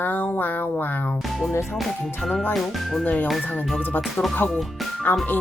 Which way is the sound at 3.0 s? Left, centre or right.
Left.